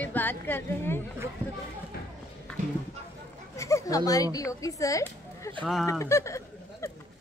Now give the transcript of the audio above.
बात कर रहे हैं हमारे डीओपी सर। हाँ।